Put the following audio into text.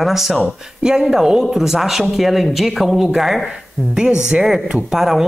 Nação. E ainda outros acham que ela indica um lugar deserto para